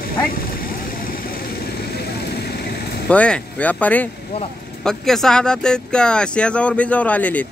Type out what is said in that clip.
होय व्यापारी, पक्के सहा दात आहेत का शेजावर बिजावर आलेले आहेत?